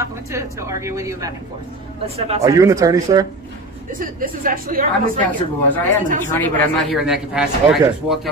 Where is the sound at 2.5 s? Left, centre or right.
Centre.